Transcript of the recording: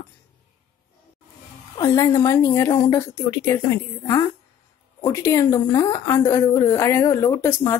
அதுதான் இந்த மாதிரி நீங்கள் ரவுண்டாக சுற்றி ஒட்டிகிட்டே இருக்க வேண்டியது தான். ஒட்டிகிட்டே இருந்தோம்னா அது ஒரு அழகாக லோட்டஸ் மாதிரி.